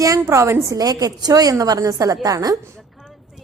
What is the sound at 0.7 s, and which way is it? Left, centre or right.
A woman's voice, right.